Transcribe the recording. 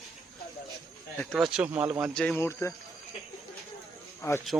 দেখতে পাচ্ছ মাল বাঁধছে এই মুহূর্তে। আর।